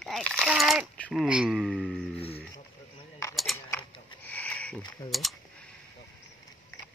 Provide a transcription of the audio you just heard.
ឈុល។